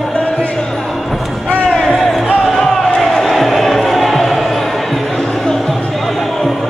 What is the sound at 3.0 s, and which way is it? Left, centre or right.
Music, centre.